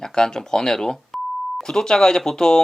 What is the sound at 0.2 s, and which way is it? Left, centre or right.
Speech, centre.